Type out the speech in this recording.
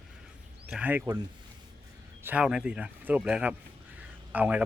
จะให้คน เช่านะสินะสรุปแล้วครับ เอาไงกับ